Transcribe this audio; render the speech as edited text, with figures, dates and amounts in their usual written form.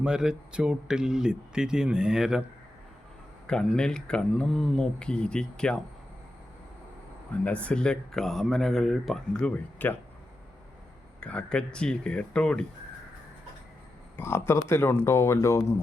മരച്ചോട്ടിൽ ഇത്തിരി നേരം കണ്ണിൽ കണ്ണും നോക്കിയിരിക്കാം, മനസ്സിലെ കാമനകൾ പങ്കുവയ്ക്കാം. കാക്കച്ചി കേട്ടോടി, പാത്രത്തിലുണ്ടോ വല്ലോന്ന്.